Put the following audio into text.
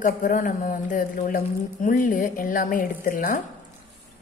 அதுக்கப்புறம் நம்ம வந்து அதில் உள்ள முள் எல்லாமே எடுத்துடலாம்.